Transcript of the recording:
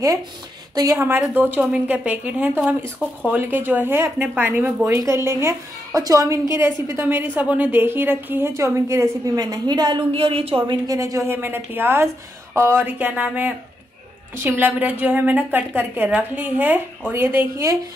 तो ये हमारे 2 चाउमीन के पैकेट हैं, तो हम इसको खोल के जो है अपने पानी में बॉईल कर लेंगे। और चाउमीन की रेसिपी तो मेरी सबों ने देख ही रखी है, चाउमीन की रेसिपी मैं नहीं डालूंगी। और ये चाउमीन के लिए जो है मैंने प्याज और क्या नाम है शिमला मिर्च जो है मैंने कट करके रख ली है। और ये देखिए।